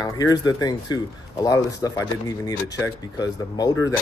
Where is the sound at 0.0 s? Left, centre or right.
Centre.